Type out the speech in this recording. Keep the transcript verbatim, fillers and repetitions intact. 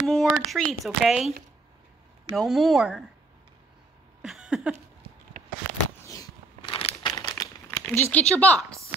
More treats, okay? No more. Just get your box.